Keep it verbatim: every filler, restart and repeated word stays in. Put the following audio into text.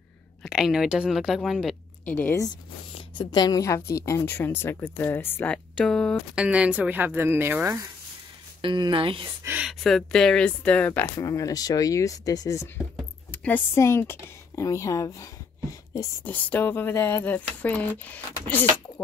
Like, I know it doesn't look like one, but it is. So then we have the entrance, like with the slide door. And then so we have the mirror. Nice. So there is the bathroom I'm gonna show you. So this is the sink, and we have this the stove over there, the fridge. This is